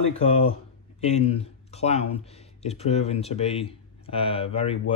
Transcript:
Calico in Clown is proven to be very